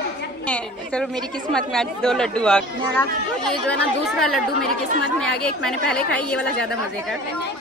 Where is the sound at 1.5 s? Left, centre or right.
Centre.